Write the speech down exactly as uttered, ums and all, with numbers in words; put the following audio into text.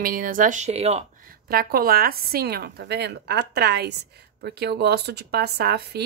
Meninas, achei, ó. Pra colar assim, ó, tá vendo? Atrás, porque eu gosto de passar a fita.